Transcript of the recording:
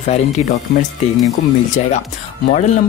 Warranty documents देखने को मिल जाएगा। Model number.